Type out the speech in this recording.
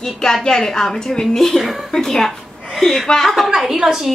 กรีดการ์ดใหญ่เลยไม่ใช่วินนี่เมื่อกี้พีคมาก ถ้าตรงไหนที่เราชี้